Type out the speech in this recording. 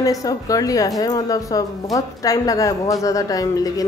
मैंने सब कर लिया है, मतलब सब बहुत टाइम लगा है, बहुत ज़्यादा टाइम, लेकिन।